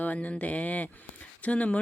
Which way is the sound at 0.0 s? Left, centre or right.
Left.